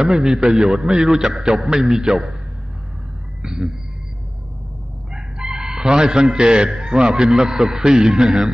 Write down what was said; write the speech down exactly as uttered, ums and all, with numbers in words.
ไม่มีประโยชน์ไม่รู้จักจบไม่มีจบ ขอให้สังเกตว่า philosophy.